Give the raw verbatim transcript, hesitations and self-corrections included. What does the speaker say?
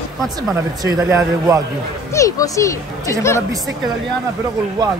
Ma sembra una versione italiana del Wagyu. Tipo, sì. Sì, sembra una bistecca italiana però col Wagyu.